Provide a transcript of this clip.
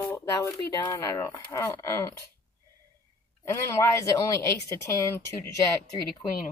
that would be done. I don't. And then why is it only ace to 10, 2 to jack, 3 to queen, and